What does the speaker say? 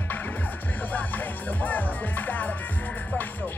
We used to dream about changing the world with a style that was universal.